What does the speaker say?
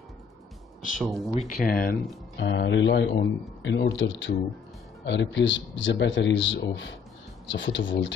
So we can rely on in order to replace the batteries of the photovoltaic.